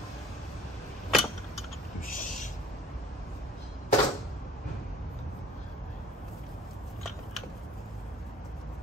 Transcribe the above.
よし。